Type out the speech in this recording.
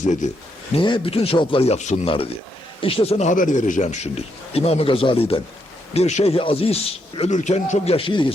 Dedi. Niye? Bütün sevapları yapsınlar diye. İşte sana haber vereceğim şimdi. İmam-ı Gazali'den. Bir Şeyh-i Aziz ölürken çok yaşlıydı.